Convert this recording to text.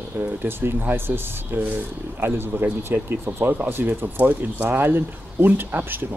Deswegen heißt es, alle Souveränität geht vom Volk aus, sie wird vom Volk in Wahlen und Abstimmungen.